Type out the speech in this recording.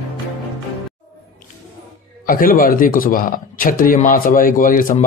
अखिल भारतीय कुशवाहा क्षत्रिय महासभा ग्वालियर संभाग।